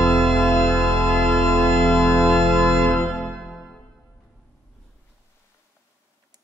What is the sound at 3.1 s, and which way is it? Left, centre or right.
Music, centre.